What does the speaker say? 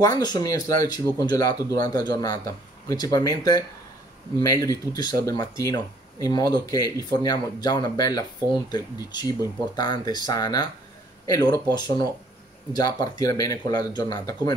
Quando somministrare il cibo congelato durante la giornata? Principalmente, meglio di tutti sarebbe il mattino, in modo che gli forniamo già una bella fonte di cibo importante e sana e loro possono già partire bene con la giornata, come